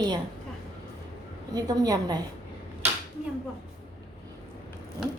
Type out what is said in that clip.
อ่ะ ค่ะ อันนี้ต้มยำอะไร ต้มยำรวม